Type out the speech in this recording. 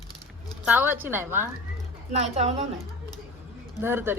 चावाची नाही मा. नाही, चावणार नाही. धर तरी.